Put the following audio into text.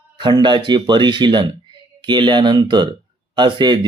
खंडाचे परिशीलन केल्यानंतर असे.